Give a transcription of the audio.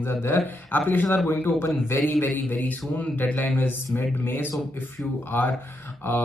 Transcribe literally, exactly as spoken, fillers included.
Are there. Applications are going to open very, very, very soon. Deadline is mid-May. So if you are uh,